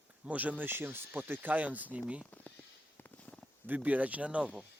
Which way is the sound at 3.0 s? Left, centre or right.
Left.